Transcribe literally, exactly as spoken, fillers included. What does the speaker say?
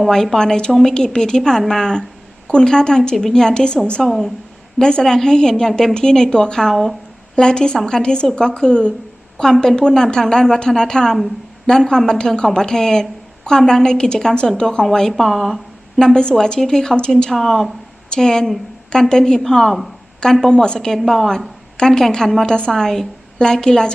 ไหวปอในช่วงไม่กี่ปีที่ผ่านมา คุณค่าทางจิตวิญญาณที่สูงส่ง ได้แสดงให้เห็นอย่างเต็มที่ในตัวเขา และที่สำคัญที่สุดก็คือ ความเป็นผู้นำทางด้านวัฒนธรรม ด้านความบันเทิงของประเทศ ความรักในกิจกรรมส่วนตัวของไหวปอนำไปสู่อาชีพที่เขาชื่นชอบ เช่น การเต้นฮิปฮอป การโปรโมทสเก็ตบอร์ด การแข่งขันมอเตอร์ไซค์ และกีฬา